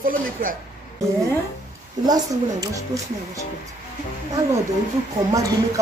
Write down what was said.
Follow me cry. Eh? The last time when I wash clothes, me I wash clothes. Landlord dey even command me make.